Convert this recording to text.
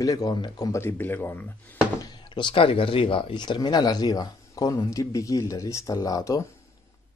Con, compatibile con. Lo scarico arriva, il terminale arriva con un DB Killer installato.